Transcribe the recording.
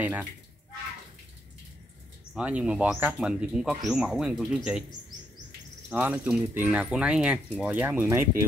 Này nè. Đó, nhưng mà bò cáp mình thì cũng có kiểu mẫu nha cô chú anh chị. Đó, nói chung thì tiền nào của nấy ha, bò giá mười mấy triệu.